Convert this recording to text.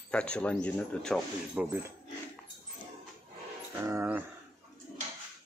Petrol engine at the top is buggered.